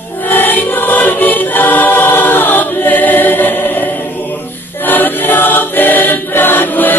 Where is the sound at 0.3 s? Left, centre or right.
Left.